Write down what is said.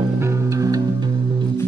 (no speech)